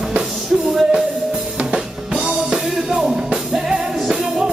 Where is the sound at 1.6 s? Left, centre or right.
Centre.